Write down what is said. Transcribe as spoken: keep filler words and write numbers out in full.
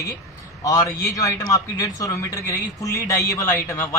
और ये जो आइटम आपकी डेढ़ सौ मीटर की रहेगी, fully dyeable item है।